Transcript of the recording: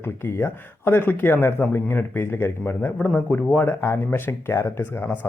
Click ചെയ്യുക. അത് click ചെയ്യാൻ നേരത്തെ നമ്മൾ ഇങ്ങനെ ഒരു പേജിലേക്കായിരിക്കും വരുന്നത്. ഇവിടെ നിങ്ങൾക്ക് ഒരുപാട് ആനിമേഷൻ ക്യാരക്ടേഴ്സ് കാണാൻ സാധിക്കും.